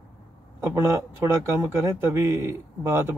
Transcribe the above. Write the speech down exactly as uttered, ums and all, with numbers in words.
अपना थोड़ा कम करें तभी बात।